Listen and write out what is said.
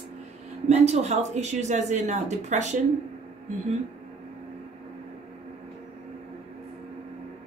Mental health issues as in depression.